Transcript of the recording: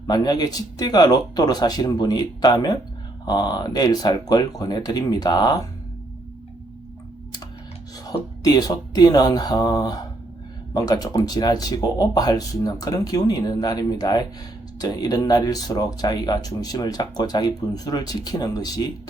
만약에 쥐띠가 로또로 사시는 분이 있다면 내일 살 걸 권해드립니다. 소띠는 뭔가 조금 지나치고 오버할 수 있는 그런 기운이 있는 날입니다. 이런 날일수록 자기가 중심을 잡고 자기 분수를 지키는 것이.